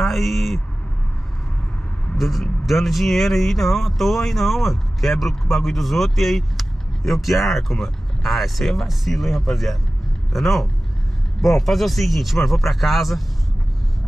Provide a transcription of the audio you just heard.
Aí dando dinheiro aí, não, à toa aí não, mano. Quebra o bagulho dos outros e aí eu que arco, mano. Ah, isso aí é vacilo, hein, rapaziada. Não é não? Bom, fazer o seguinte, mano, vou pra casa.